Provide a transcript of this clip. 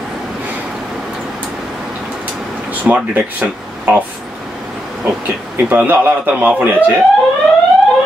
Smart detection off. Okay, இப்போ வந்து அலாரத்தை நம்ம ஆஃப் பண்ணியாச்சு.